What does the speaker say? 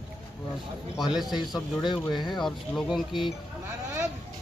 पहले से ही सब जुड़े हुए हैं और लोगों की।